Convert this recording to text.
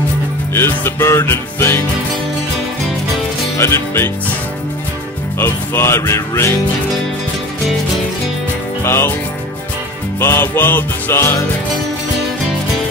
Is the burning thing, and it makes a fiery ring. Bound by wild desire.